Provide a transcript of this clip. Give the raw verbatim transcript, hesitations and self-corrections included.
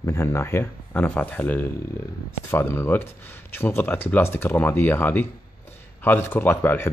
من هالناحية، أنا فاتحة للاستفادة من الوقت. تشوفون قطعه البلاستيك الرمادية هذه، هذه تكون راكبه على الحبر.